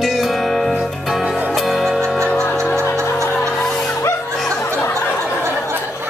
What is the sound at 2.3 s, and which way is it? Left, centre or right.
Music, left.